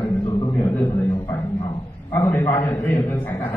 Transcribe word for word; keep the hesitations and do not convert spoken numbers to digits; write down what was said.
你们怎么都没有任何人有反应哈？大家都没发现，里面有个彩蛋。